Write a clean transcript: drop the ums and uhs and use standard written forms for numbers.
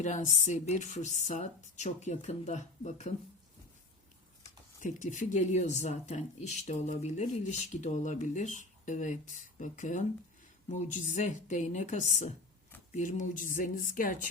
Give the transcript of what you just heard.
Prensi, bir fırsat çok yakında, bakın. Teklifi geliyor zaten. İş de olabilir, ilişki de olabilir. Evet, bakın. Mucize, değnek ası. Bir mucizeniz gerçek.